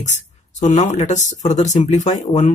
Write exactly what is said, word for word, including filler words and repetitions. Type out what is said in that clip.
x. So now let us further simplify. one.